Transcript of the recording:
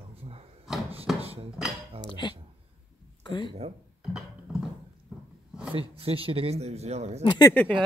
6, 7, oh, daar zo. Oké. Nou, Visje erin. Dat is jammer, hè? Ja.